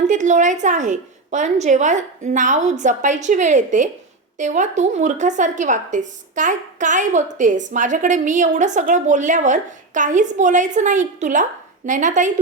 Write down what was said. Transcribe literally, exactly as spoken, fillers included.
शांतीत लोळायचं आहे, पण जेव्हा नाव जपायची वेळ येते तेव्हा तू मूर्खासारखी वागतेस. काय काय बघतेस माझ्याकडे? मी एवढं सगळं बोलल्यावर काहीच बोलायचं नाही तुला? नैनाताई.